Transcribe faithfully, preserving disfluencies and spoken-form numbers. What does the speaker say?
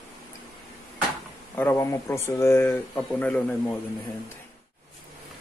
Ahora vamos a proceder a ponerlo en el molde, mi gente.